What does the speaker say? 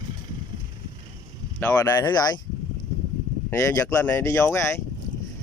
Đâu rồi đề thứ rồi. Thì em giật lên này đi vô cái ai.